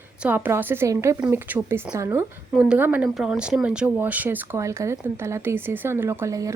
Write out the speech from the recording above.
So ఆ process ఏంటో ఇప్పుడు మీకు చూపిస్తాను. ముందుగా మనం ప్రాన్స్ని మంచిగా వాష్ చేసుకోవాలి కదా, దాని తల తీసేసి అందులో ఒక లేయర్.